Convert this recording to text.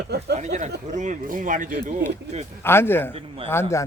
아니 그냥 거름을 너무 많이 줘도 안 돼. 안 되는 모양이야. 안 돼. 안.